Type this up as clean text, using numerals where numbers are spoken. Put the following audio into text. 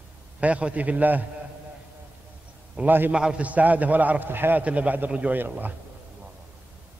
فيا أخوتي في الله، والله ما عرفت السعادة ولا عرفت الحياة إلا بعد الرجوع إلى الله.